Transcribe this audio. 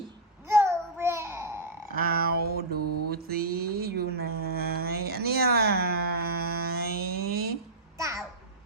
เอาดูสิอยู่ไหน อันนี้อะไร เต่า